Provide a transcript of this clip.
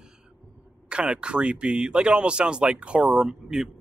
Kind of creepy. Like, it almost sounds like horror.